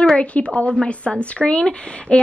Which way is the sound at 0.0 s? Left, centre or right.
Left.